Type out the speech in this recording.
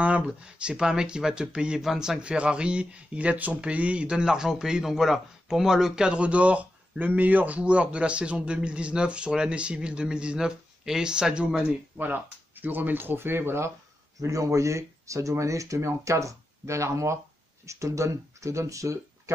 Humble, c'est pas un mec qui va te payer 25 Ferrari, il aide son pays, il donne l'argent au pays. Donc voilà, pour moi, le cadre d'or, le meilleur joueur de la saison 2019 sur l'année civile 2019 est Sadio Mané. Voilà, je lui remets le trophée, voilà, je vais lui envoyer. Sadio Mané, je te mets en cadre derrière moi, je te le donne, je te donne ce